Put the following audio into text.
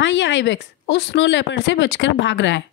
हाँ, ये आइबेक्स उस स्नो लेपर्ड से बचकर भाग रहा है।